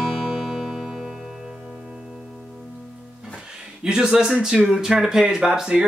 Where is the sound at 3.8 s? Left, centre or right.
Centre.